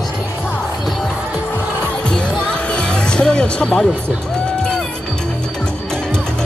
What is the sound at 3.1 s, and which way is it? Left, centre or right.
Speech, centre.